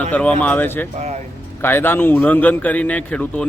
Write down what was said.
કરવામાં આવે છે. કાયદાનું ઉલ્લંઘન કરીને ખેડૂતોને.